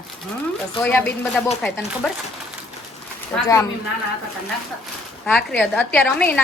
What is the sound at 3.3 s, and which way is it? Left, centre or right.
Speech, centre.